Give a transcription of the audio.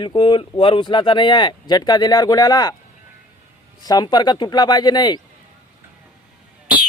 बिलकुल वर उचलाचा नाही आहे. झटका दिल्यावर गोळ्याला संपर्क तुटला पाहिजे नाही.